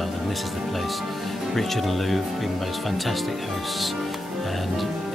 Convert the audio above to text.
And this is the place. Richard and Lou have been the most fantastic hosts, and